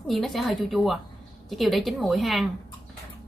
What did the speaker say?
Nhiên nó sẽ hơi chua chua, chỉ kêu để chín mùi ha ăn.